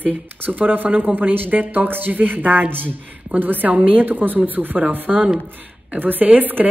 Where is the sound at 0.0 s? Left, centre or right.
Right.